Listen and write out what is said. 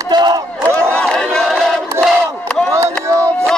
والرحيل لا بد.